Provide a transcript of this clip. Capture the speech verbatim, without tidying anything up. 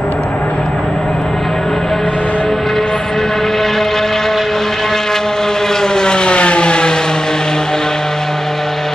(no speech)